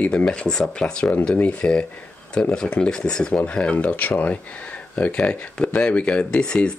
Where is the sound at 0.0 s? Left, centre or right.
Centre.